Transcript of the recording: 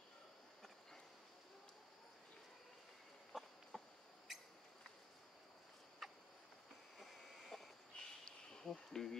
ឌឺ។